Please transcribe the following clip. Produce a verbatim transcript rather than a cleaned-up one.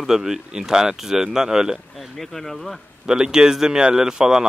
Da bir internet üzerinden öyle. He, ne kanal var? Böyle gezdiğim yerleri falan.